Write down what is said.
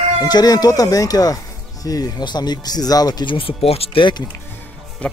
A gente orientou também que nosso amigo precisava aqui de um suporte técnico para